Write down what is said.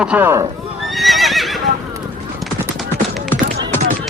Che.